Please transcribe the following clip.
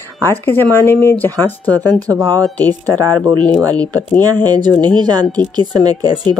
आज के ज़माने में जहाँ स्वतंत्र स्वभाव, तेज तरार बोलने वाली पत्नियां हैं जो नहीं जानती किस समय कैसी।